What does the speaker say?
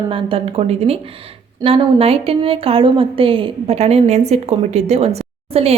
ಅಂತ ಅಂದ್ಕೊಂಡಿದ್ದೀನಿ. ನಾನು ನೈಟನ್ನೇ ಕಾಳು ಮತ್ತು ಬಟಾಣಿ ನೆನೆಸಿಟ್ಕೊಂಡ್ಬಿಟ್ಟಿದ್ದೆ. ಒಂದು ಸಲ.